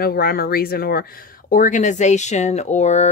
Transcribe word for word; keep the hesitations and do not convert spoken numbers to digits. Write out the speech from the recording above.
No rhyme or reason or organization or